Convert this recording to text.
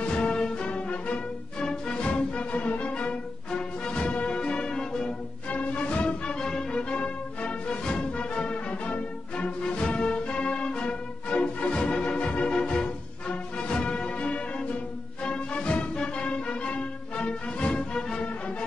(no speech)